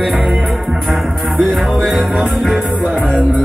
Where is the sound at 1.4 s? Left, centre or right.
Centre.